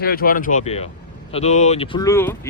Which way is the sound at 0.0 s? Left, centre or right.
Left.